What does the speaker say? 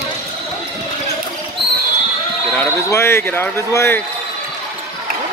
Get out of his way, get out of his way.